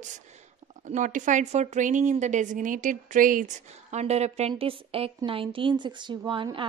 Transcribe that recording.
Notified for training in the designated trades under Apprentice Act 1961.